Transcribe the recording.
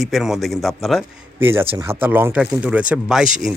ডিপের মধ্যে কিন্তু আপনারা পেয়ে যাচ্ছেন। হাতার লংটা কিন্তু রয়েছে 22 ইঞ্চি।